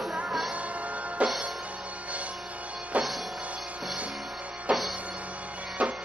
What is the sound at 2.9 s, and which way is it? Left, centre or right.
Music, centre.